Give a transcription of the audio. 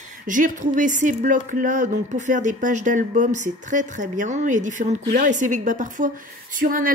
J'ai retrouvé ces blocs-là, donc pour faire des pages d'albums, c'est très très bien. Il y a différentes couleurs et c'est vrai que parfois sur un